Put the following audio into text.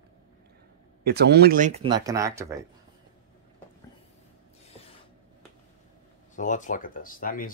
It's only Lincoln that can activate. So let's look at this. That means